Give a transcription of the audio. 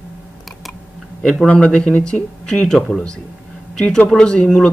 এরপর আমরা দেখে নিচ্ছি tree topology. Tree topology মূলত